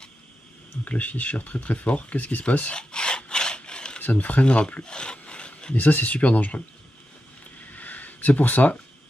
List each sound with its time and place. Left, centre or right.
0.8 s speech: left
2.8 s rub: left
4.0 s speech: left
4.5 s speech: left
4.8 s a sound: left
5.8 s speech: left
7.6 s a sound: left